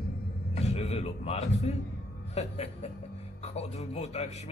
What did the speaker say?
Żywy lub martwy? Kot w butach.